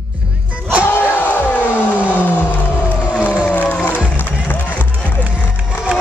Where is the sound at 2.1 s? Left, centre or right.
Left.